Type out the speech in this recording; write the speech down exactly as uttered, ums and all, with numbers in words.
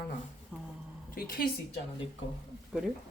하나. 아, 저기 케이스 있잖아, 내 거. 그래?